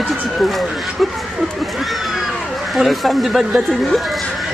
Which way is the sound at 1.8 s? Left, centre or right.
Centre.